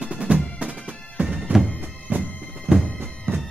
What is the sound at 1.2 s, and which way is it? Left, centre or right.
Bagpipes, right.